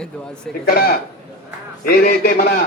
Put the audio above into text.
ఇక్కడ ఏదైతే మన